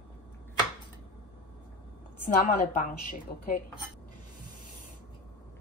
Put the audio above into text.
나만의 방식, 오케이?